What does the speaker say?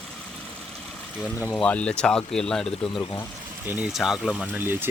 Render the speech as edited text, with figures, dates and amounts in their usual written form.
இது வந்து நம்ம வாளியில் சாக்கு எல்லாம் எடுத்துகிட்டு வந்திருக்கோம். இனி சாக்கில் மண்ணள்ளி வச்சு.